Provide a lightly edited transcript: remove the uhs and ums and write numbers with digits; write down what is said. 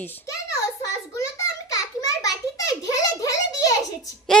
কেন, সসগুলো তো আমি কাকিমার বাটিতে ঢেলে ঢেলে দিয়ে এসেছি।